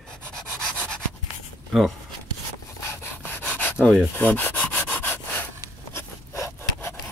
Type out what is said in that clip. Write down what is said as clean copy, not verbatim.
Oh. Oh yes, one.